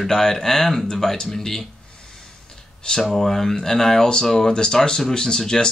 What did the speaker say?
Diet and the vitamin D. So, and I also, the Starch Solution suggests.